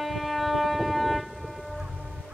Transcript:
(no speech)